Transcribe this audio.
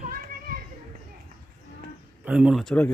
13 லட்ச ரூபா.